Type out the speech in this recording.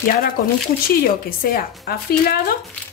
Y ahora con un cuchillo que sea afilado,